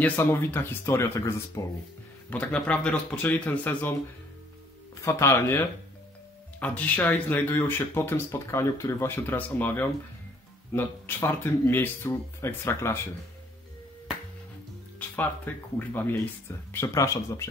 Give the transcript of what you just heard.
Niesamowita historia tego zespołu, bo tak naprawdę rozpoczęli ten sezon fatalnie, a dzisiaj znajdują się po tym spotkaniu, które właśnie teraz omawiam, na czwartym miejscu w Ekstraklasie. Czwarte kurwa miejsce. Przepraszam za